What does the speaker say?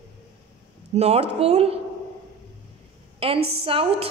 North Pole and South.